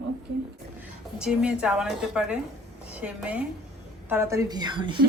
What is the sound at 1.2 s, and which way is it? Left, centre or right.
A woman's voice, centre.